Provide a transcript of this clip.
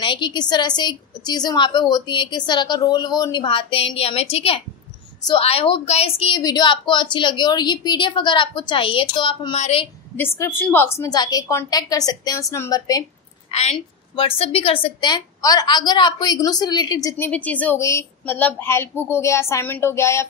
है कि किस तरह से चीज़ें वहाँ पे होती हैं, किस तरह का रोल वो निभाते हैं इंडिया में, ठीक है। सो I hope guys कि ये वीडियो आपको अच्छी लगी और ये PDF अगर आपको चाहिए तो आप हमारे डिस्क्रिप्शन बॉक्स में जाके कांटेक्ट कर सकते हैं उस नंबर पे एंड व्हाट्सएप भी कर सकते हैं। और अगर आपको इग्नू से रिलेटेड जितनी भी चीज़ें हो गई, मतलब हेल्प बुक हो गया, असाइनमेंट हो गया या